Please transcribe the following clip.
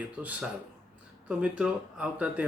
તો સારું. તો મિત્રો, આવતા તે.